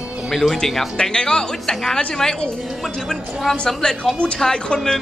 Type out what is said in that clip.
ผมไม่รู้จริงๆครับ แต่ไงก็อุ๊ยแต่งงานแล้วใช่ไหมโอ้โหมันถือเป็นความสำเร็จของผู้ชายคนหนึ่ง